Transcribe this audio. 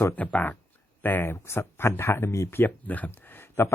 สดแต่ปาก แต่พันธะมีเพียบนะครับ ต่อไป